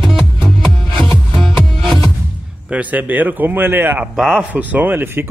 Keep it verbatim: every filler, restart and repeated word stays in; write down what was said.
Perceberam como ele abafa o som? Ele fica